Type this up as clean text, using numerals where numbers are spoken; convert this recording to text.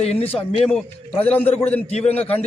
మేము ప్రజలందరూ కూడా దీన్ని తీవ్రంగా.